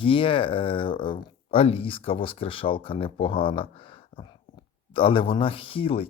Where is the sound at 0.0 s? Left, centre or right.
Left.